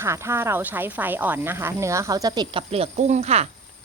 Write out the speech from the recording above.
ค่ะ ถ้าเราใช้ไฟอ่อนนะคะ เนื้อเขาจะติดกับเปลือกกุ้งค่ะ